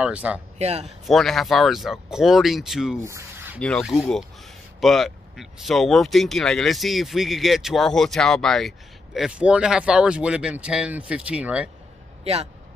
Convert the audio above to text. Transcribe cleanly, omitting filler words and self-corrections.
Hours, huh? Yeah. 4.5 hours according to, you know, Google. But so we're thinking like, let's see if we could get to our hotel by, if 4.5 hours would have been 10:15, right? Yeah.